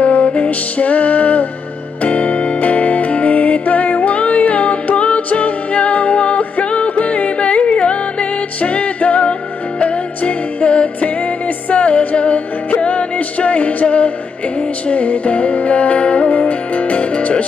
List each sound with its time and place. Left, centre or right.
0.0 s music: left